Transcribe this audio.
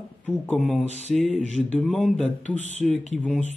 Pour commencer, je demande à tous ceux qui vont